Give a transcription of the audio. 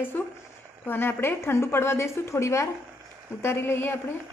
તો આને આપણે ઠંડુ પડવા દઈશું થોડી વાર, ઉતારી લઈએ આપણે.